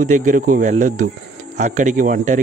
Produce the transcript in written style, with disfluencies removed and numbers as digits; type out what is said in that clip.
దగ్గరకు వెళ్ళొద్దు. అక్కడికి ఒంటరి.